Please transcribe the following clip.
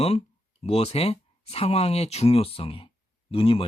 무엇에? 상황의 중요성에 눈이.